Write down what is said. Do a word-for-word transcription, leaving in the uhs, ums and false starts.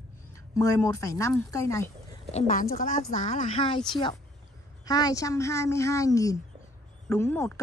mười một phẩy năm cây này em bán cho các bác giá là hai triệu hai trăm hai mươi hai nghìn đúng một cây.